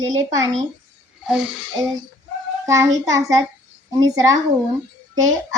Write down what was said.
पाणी काही तासात निचरा होऊन ते.